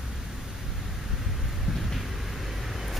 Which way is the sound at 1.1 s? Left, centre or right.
Centre.